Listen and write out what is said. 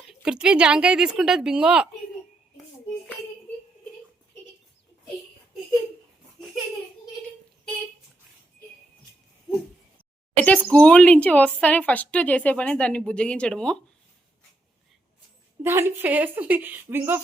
కృత్వి జాంకాయ తీసుకుంటుంది బింగో. అయితే స్కూల్ నుంచి వస్తానే ఫస్ట్ చేసే పని దాన్ని బుజ్జగించడము. దాని ఫేస్ బింగో.